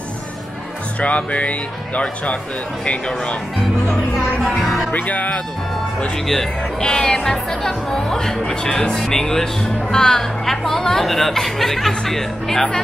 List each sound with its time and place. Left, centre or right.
1.0 s speech: left
4.6 s music: centre
4.9 s speech: left
6.8 s speech: left